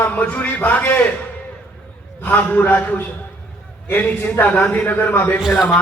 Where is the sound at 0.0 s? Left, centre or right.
Left.